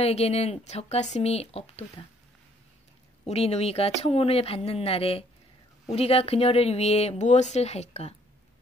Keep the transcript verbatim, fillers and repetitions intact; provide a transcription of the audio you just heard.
그녀에게는 젖가슴이 없도다. 우리 누이가 청혼을 받는 날에 우리가 그녀를 위해 무엇을 할까?